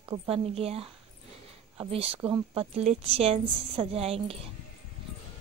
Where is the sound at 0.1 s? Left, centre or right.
Right.